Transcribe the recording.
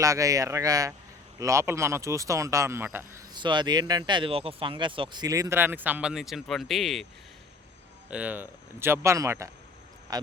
లాగా ఎర్రగా లోపల మనం చూస్తూ ఉంటాం అన్నమాట. సో అది ఏంటంటే అది ఒక ఫంగస్, ఒక శిలీంధ్రానికి సంబంధించినటువంటి జబ్బు అనమాట. అది.